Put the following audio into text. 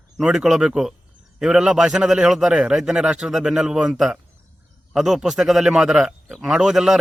ನೋಡಿಕೊಳ್ಳಬೇಕು. ಇವರೆಲ್ಲ ಭಾಷಣದಲ್ಲಿ ಹೇಳುತ್ತಾರೆ, ರೈತನೇ ರಾಷ್ಟ್ರದ ಬೆನ್ನೆಲುಬು ಅಂತ. ಅದು ಪುಸ್ತಕದಲ್ಲಿ ಮಾತ್ರ. ಮಾಡುವುದೆಲ್ಲ.